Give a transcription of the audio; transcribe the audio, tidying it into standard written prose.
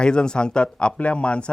काही जण सांगतात आपल्या माणसा.